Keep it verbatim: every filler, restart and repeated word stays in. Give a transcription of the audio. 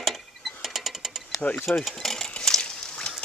thirty-two.